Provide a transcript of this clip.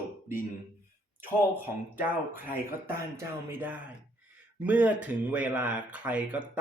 บดิน โชคของเจ้าใครก็ต้านเจ้าไม่ได้ เมื่อถึงเวลาใครก็